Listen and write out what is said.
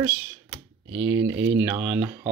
And a non-holo.